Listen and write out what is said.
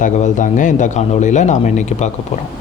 தகவல் தாங்க இந்த காணொலியில் நாம் இன்றைக்கி பார்க்க போகிறோம்.